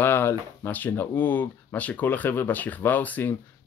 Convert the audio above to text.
מה שנהוג, מה שכל החבר'ה בשכבה עושים.